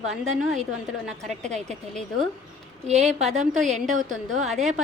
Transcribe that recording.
100నో 500 నాకు కరెక్ట్గా అయితే తెలీదు. ఏ పదంతో ఎండ్ అవుతుందో అదే.